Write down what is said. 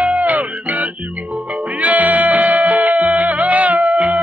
Iye.